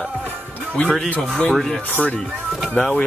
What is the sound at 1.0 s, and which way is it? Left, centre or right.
Speech, left.